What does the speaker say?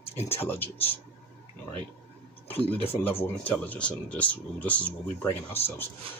Intelligence. All right? Completely different level of intelligence, and this is what we're bringing ourselves.